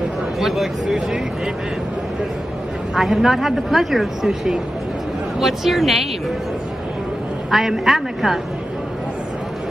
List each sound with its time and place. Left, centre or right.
0.4 s speech: centre
2.9 s speech: centre
7.5 s speech: centre